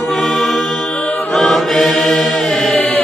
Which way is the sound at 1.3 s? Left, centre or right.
Centre.